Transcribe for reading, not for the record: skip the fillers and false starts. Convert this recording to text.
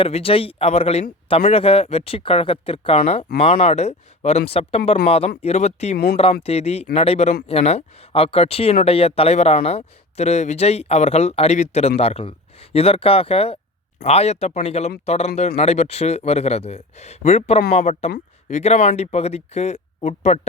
விஜய் அவர்களின் தமிழக வெற்றிக் கழகத்திற்கான மாநாடு வரும் செப்டம்பர் மாதம் 23ஆம் தேதி நடைபெறும் என அக்கட்சியினுடைய தலைவரான திரு விஜய் அவர்கள் அறிவித்திருந்தார்கள். இதற்காக ஆயத்த பணிகளும் தொடர்ந்து நடைபெற்று வருகிறது. விழுப்புரம் மாவட்டம் விக்கிரவாண்டி பகுதிக்கு உட்பட்ட.